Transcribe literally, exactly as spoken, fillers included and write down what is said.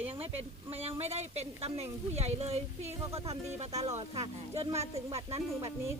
ยังไม่เป็นยังไม่ได้เป็นตำแหน่งผู้ใหญ่เลย พี่เขาก็ทำดีมาตลอดค่ะ จนมาถึงบัดนั้นถึงบัดนี้